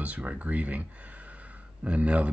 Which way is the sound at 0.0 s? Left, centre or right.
Right.